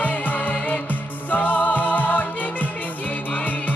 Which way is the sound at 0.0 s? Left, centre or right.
Left.